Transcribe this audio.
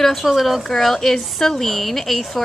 Beautiful little girl is Celine, a 4.